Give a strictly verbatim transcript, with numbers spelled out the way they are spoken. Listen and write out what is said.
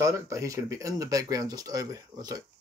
But he's going to be in the background just over. So.